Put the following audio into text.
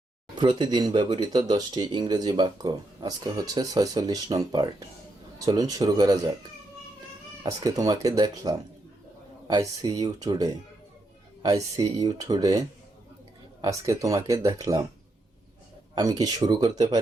প্রতিদিন ব্যবহৃত 10টি ইংরেজি বাক্য। আজকে হচ্ছে 46 নং পার্ট। চলুন শুরু করা যাক। আজকে তোমাকে দেখলাম। I see you today. I see you today. আজকে তোমাকে দেখলাম। আমি কি শুরু করতে পারি?